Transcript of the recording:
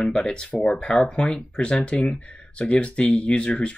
But it's for PowerPoint presenting. So it gives the user who's